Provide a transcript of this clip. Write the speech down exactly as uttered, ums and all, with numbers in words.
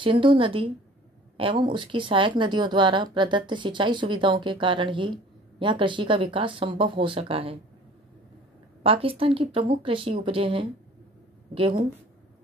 सिंधु नदी एवं उसकी सहायक नदियों द्वारा प्रदत्त सिंचाई सुविधाओं के कारण ही यहाँ कृषि का विकास संभव हो सका है। पाकिस्तान की प्रमुख कृषि उपजें हैं गेहूं।